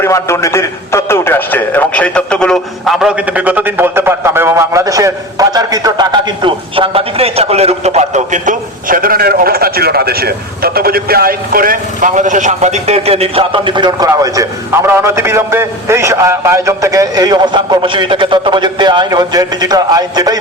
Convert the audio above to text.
পরিমাণ দুর্নীতির তথ্য উঠে আসছে এবং সেই তথ্যগুলো আমরাও কিন্তু বিগত দিন বলতে পারতাম এবং বাংলাদেশের পাচারকৃত টাকা কিন্তু সাংবাদিকরা ইচ্ছা করলে রুখতে পারতো, কিন্তু সে ধরনের অবস্থা ছিল না দেশে। তথ্য প্রযুক্তি আইন করে বাংলাদেশের সাংবাদিকদেরকে নির্যাতন নিপীড়ন করা হয়েছে। আমরা অনতিবিলম্বে এই আয়োজন থেকে, এই অবস্থান কর্মসূচি থেকে তথ্য প্রযুক্তি আইন এবং যে ডিজিটাল আইন যেটাই।